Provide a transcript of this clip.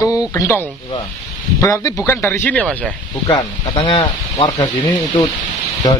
Gentong. Iya. Berarti bukan dari sini ya, Mas ya? Bukan, katanya warga sini itu dari.